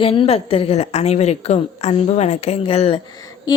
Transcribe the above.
பக்தர்கள் அனைவருக்கும் அன்பு வணக்கங்கள்.